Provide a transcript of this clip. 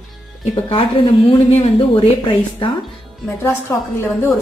இப்போ காட்டுற இந்த மூணுமே வந்து ஒரே ப்ரைஸ் தான். மெட்ராஸ் கிராக்கரியில் வந்து ஒரு